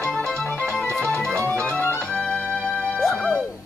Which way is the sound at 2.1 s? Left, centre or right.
Centre.